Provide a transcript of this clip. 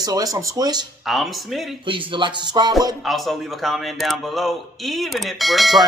SOS, I'm Squish. I'm Smitty. Please hit the like, subscribe button. Also leave a comment down below, even if we're trash.